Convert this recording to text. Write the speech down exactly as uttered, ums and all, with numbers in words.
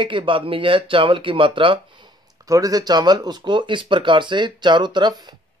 के बाद में यह चावल की मात्रा, थोड़े से चावल उसको इस प्रकार से चारों तरफ।